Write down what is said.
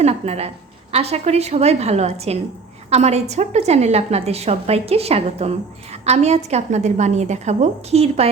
আপনারা? আশা করি সবাই ভালো আছেন। আমার এই ছোট্ট চ্যানেলে আপনাদের সবাইকে স্বাগতম। আমি আজকে আপনাদের বানিয়ে দেখাবো ক্ষীর।